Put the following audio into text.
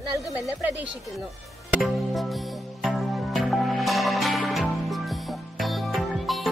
നൽകുമെന്ന് പ്രതീക്ഷിക്കുന്നു.